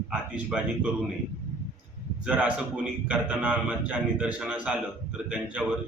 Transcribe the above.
आतिषबाजी करू नये. जर असं कोणी करताना आमच्या निदर्शनास आलं तर त्यांच्यावर.